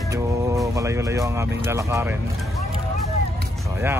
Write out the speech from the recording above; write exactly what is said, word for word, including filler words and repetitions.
Medyo malayo-layo ang aming lalakarin. So ayan.